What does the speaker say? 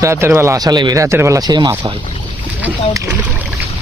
রাতের বেলা আসা লাগবে, রাতের বেলা সেই মাছ হয়।